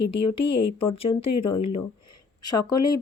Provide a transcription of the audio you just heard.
ভিডিওটি এই পর্যন্তই রইল। সকলেই।